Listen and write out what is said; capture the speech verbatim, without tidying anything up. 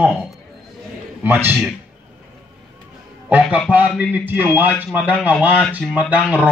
Machiegni. Ok apar ni nitie wach madang' awachi madang'.